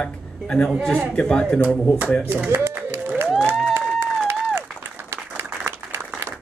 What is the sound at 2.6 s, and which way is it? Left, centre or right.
Music, right.